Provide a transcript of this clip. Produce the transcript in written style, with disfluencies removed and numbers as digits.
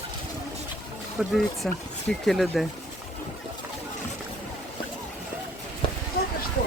Подивіться, скільки людей.